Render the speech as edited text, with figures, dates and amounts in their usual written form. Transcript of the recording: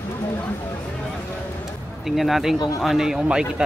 Tingnan natin kung ano yung makikita.